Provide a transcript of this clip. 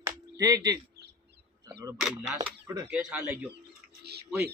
ठीक, ठीक। चलो भाई, लास्ट के साल लग गयो। ओए।